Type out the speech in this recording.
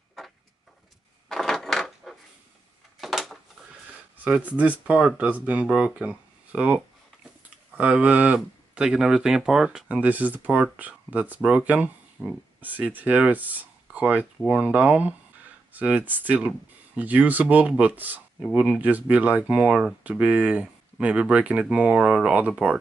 So it's this part that's been broken. So I've taken everything apart, and this is the part that's broken. You see it here, it's quite worn down. So it's still usable, but it wouldn't just be like more to be maybe breaking it more or other part.